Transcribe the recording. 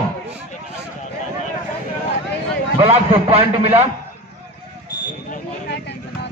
Block से point मिला।